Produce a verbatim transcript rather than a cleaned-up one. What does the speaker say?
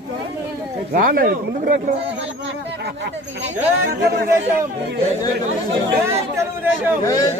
రానా ముందుకు రాట్లేదు. జై తెలుగుదేశం, జై తెలుగుదేశం.